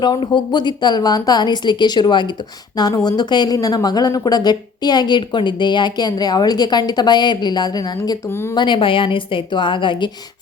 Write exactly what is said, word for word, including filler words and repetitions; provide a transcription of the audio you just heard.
Round ಹೋಗ್ಬೋದಿತ್ತಲ್ವಾ ಅಂತ ಅನಿಸಲಿಕ್ಕೆ ಶುರುವಾಗಿತ್ತು. ನಾನು ಒಂದು ಕೈಯಲ್ಲಿ ನನ್ನ ಮಗಳನ್ನು ಕೂಡ ಗಟ್ಟಿಯಾಗಿ ಇಟ್ಕೊಂಡಿದ್ದೆ. ಯಾಕೆ ಅಂದರೆ ಅವಳಿಗೆ ಖಂಡಿತ ಭಯ ಇರಲಿಲ್ಲ, ಆದರೆ ನನಗೆ ತುಂಬಾ ಭಯ ಅನಿಸ್ತಾ ಇತ್ತು. ಹಾಗಾಗಿ.